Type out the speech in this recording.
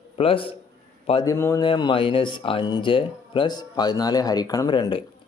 Plus 13 minus 5 plus 14 ഹരിക്കണം 2.